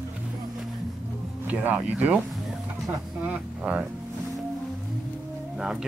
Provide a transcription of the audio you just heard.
Get out. You do? All right. Now I'm getting.